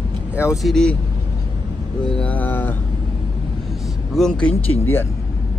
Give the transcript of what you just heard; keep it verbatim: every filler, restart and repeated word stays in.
lờ xê đê, rồi là gương kính chỉnh điện.